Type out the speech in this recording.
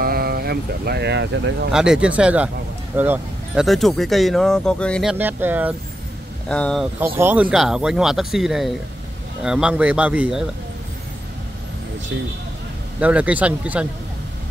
Em chuyển lại trên đấy không? À, để trên xe rồi. Rồi rồi. Để tôi chụp cái cây nó có cái nét nét khó khó hơn cả của anh Hòa taxi này, mang về Ba Vì đấy. Đâu là cây xanh, cây xanh.